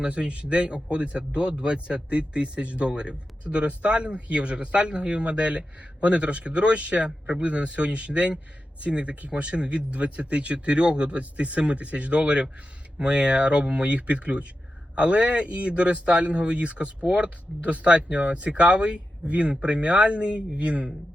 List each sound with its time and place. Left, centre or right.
0.0 s speech: right